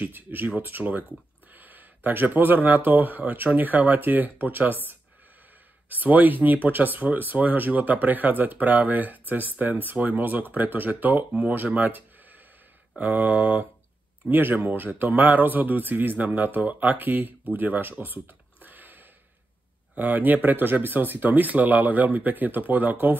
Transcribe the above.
Život človeku. Takže pozor na to, čo nechávate počas svojich dní, počas svojho života prechádzať práve cez ten svoj mozog, pretože to môže mať, nie že môže, to má rozhodujúci význam na to, aký bude váš osud. Nie preto, že by som si to myslel, ale veľmi pekne to povedal.